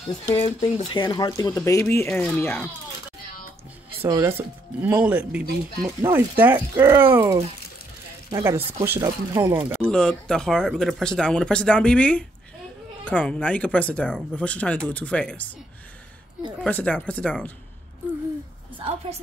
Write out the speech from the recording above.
This hand thing, this hand heart thing with the baby, and yeah. So that's a mold it, BB. Not like that, girl. I got to squish it up. Hold on. Look, the heart. We're going to press it down. Want to press it down, BB? Come. Now you can press it down. Before she's trying to do it too fast. Press it down. Press it down. I'll press it.